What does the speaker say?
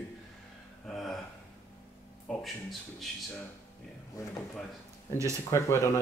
Options, which is, we're in a good place. And just a quick word on